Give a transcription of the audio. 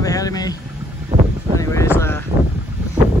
Ahead of me. Anyways,